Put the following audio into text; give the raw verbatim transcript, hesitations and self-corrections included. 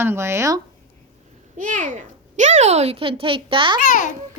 하는 거예요? Yellow. Yellow, you can take that.